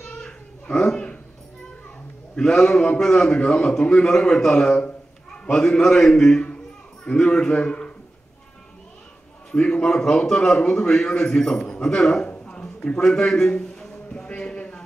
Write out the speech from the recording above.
పిల్లలను పంపేదాన్ని కదమ్మా, 9:30కు పెట్టాలా, 10:30 అయింది, ఎందుకు పెట్టలే? నీకు మన ప్రభుత్వం రాకముందు 1000 ఉండే జీతం, అంతేనా? ఇప్పుడు ఎంత అయింది?